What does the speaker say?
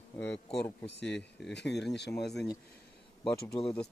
Корпусі, вірніше магазині, бачу бджоли.